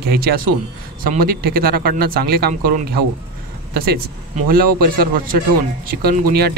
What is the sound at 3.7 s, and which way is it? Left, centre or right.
Speech, right.